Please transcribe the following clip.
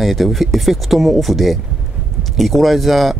エフェクトもオフで、イコライザー。